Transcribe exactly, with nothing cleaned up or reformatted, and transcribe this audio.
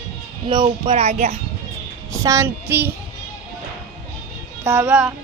लो ऊपर आ गया शांति ढाबा।